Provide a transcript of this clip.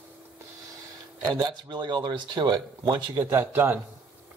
And that's really all there is to it. Once you get that done,